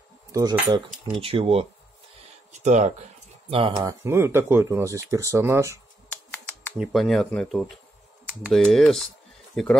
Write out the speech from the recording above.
Тоже так, ничего. Так, ага. Ну и такой вот у нас здесь персонаж. Непонятный тут. DS. Экран.